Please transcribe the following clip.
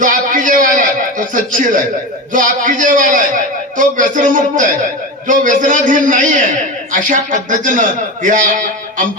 जो आपकी जयवाला आहे तो सच्छील आहे, जो आपकी जयवाला आहे तो व्यसनमुक्त आहे, जो व्यसनाधीन नाही आहे. अशा पद्धतीनं या.